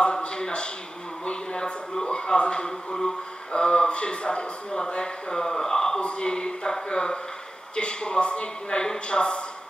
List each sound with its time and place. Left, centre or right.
0.0 s a sound: left
2.0 s a man's voice: left
3.5 s a man's voice: left
5.9 s a man's voice: left
8.7 s a man's voice: left